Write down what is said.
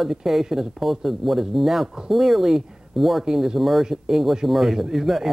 Education as opposed to what is now clearly working, this immersion, English immersion. He's not.